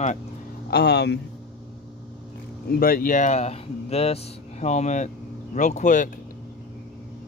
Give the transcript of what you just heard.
Alright. But yeah, this helmet, real quick.